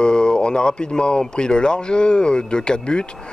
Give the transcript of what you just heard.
On a rapidement pris le large de 4 buts.